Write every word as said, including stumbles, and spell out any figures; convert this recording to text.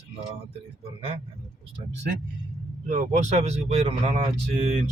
இந்த தெரியுது பாருங்கள், அந்த post office. So post ஆஃபீஸுக்கு போய் ரொம்ப நாள் ஆச்சு.